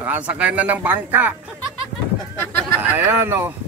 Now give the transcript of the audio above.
Nakasakay na ng bangka. Ayan oh.